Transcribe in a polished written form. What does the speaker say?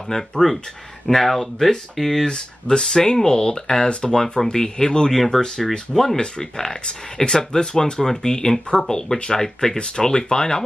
Covenant Brute. Now, this is the same mold as the one from the Halo Universe Series 1 mystery packs, except this one's going to be in purple, which I think is totally fine. I